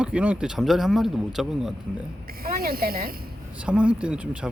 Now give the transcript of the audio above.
1학년 때 잠자리 한 마리도 못 잡은 것 같은데. 3학년 때는? 3학년 때는 좀.